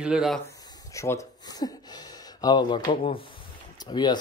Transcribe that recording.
Liter Schrott. Aber mal gucken, wie das.